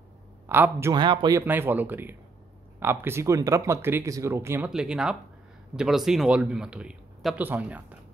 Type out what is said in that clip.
आप जो हैं आप वही अपना ही फॉलो करिए, आप किसी को इंटरप्ट मत करिए, किसी को रोकिए मत, लेकिन आप ज़बरदस्ती इन्वॉल्व भी मत होइए, तब तो समझ में आता है।